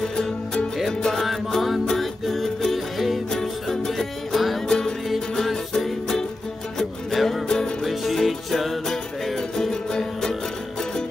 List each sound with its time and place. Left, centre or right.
1.1 s music: centre
3.3 s music: centre
4.6 s music: centre
7.4 s music: centre
7.8 s music: centre